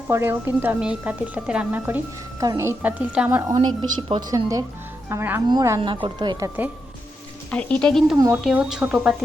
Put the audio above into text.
পরেও কিন্তু আমি এই পাতিলটাতে রান্না করি, কারণ এই পাতিলটা আমার অনেক বেশি পছন্দের। আমার আম্মু রান্না করতো এটাতে। আর এটা কিন্তু মোটেও ছোট পাতিল।